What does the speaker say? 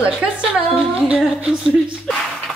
Ud og kysse med. Ja, præcis.